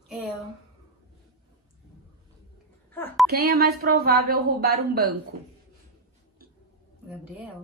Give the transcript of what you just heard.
Eu. Quem é mais provável roubar um banco? Gabriel.